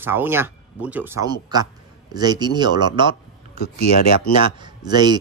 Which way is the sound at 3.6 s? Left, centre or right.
Left.